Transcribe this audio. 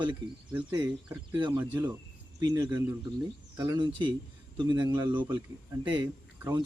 లోపలికి వెళ్తే కరెక్ట్గా మధ్యలో పీనియల్ గ్రంథి ఉంటుంది. తల నుంచి 9 అంగుళాల లోపలికి అంటే క్రౌన్.